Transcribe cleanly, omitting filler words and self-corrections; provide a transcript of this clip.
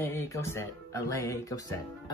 Lego set, a Lego set.